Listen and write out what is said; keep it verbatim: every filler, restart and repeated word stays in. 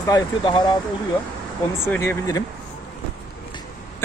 Daha yatıyor, daha rahat oluyor. Onu söyleyebilirim.